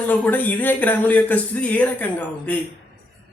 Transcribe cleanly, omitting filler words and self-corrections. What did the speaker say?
కూడా ఇదే గ్రహముల యొక్క స్థితి ఏ రకంగా ఉంది?